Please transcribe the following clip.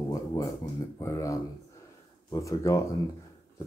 Were forgotten. The